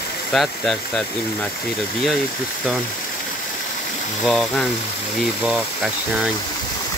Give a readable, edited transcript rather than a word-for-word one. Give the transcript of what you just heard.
100% این مسیر رو بیایید دوستان، واقعا زیبا، قشنگ.